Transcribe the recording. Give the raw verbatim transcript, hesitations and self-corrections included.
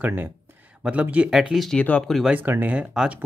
करने हैं, मतलब ये एटलीस्ट ये तो आपको रिवाइज करने हैं आज।